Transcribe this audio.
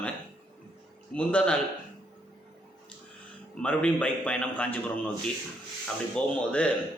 முந்தா நாள் மறுபடியும் பைக் பயணம் காஞ்சிபுரம் நோக்கி. அப்படி போகும்போது.